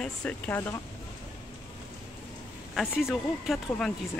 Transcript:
Cadre à 6,99 €.